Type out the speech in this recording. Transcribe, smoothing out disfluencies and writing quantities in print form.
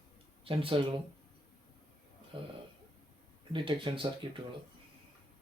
സെൻസറുകളും ഡിറ്റക്ഷൻ സർക്യൂട്ടുകളും.